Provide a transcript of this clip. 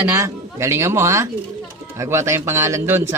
Ha? Galingan mo ha. Gagawa tayong pangalan doon sa